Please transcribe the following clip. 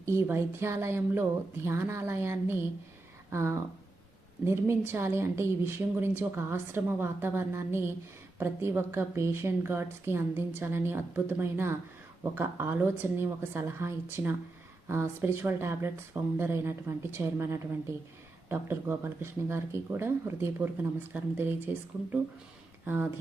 ఈ వైద్యాలయంలో ధ్యానాలయాన్ని నిర్మించాలి అంటే ఈ విషయం గురించి ఒక ఆశ్రమ వాతావరణాన్ని ప్రతి ఒక్క పేషెంట్ గార్డ్స్కి అందించాలని అద్భుతమైన ఒక ఆలోచనని, ఒక సలహా ఇచ్చిన spiritual tablets founder అయినటువంటి, చైర్మన్ అయినటువంటి డాక్టర్ గోపాలకృష్ణ గారికి కూడా హృదయపూర్వక నమస్కారం తెలియజేసుకుంటూ.